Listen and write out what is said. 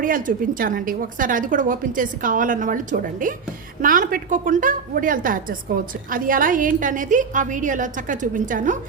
వడియాలు చూపించానండి. ఒకసారి అది కూడా ఓపెన్ చేసి కావాలన్న వాళ్ళు చూడండి. నానపెట్టుకోకుండా వడియాలు తయారు చేసుకోవచ్చు. అది ఎలా ఏంటి అనేది ఆ వీడియోలో చక్కగా చూపించాను.